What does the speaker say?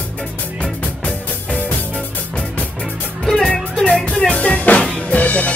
ตุเลงตุเลงตุเลงตุเลงเธอจะมา